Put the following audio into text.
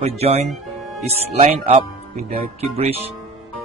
Joint is lined up with the key bridge.